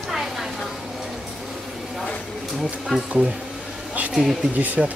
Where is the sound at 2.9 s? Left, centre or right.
Centre.